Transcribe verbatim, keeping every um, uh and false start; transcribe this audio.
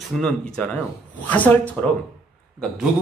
죽는 있잖아요. 화살처럼. 그러니까 누구.